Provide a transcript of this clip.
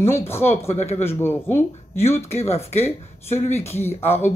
Nom propre d'Akadosh Baruch Hu, Yud Ke Vav Ke, celui qui a